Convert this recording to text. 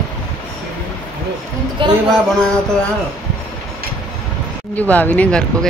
ये बार बनाया तो यार। जो भाभी ने घर को।